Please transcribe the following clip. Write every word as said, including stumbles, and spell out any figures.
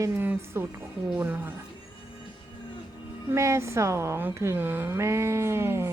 เป็นสูตรคูณค่ะ แม่สองถึงแม่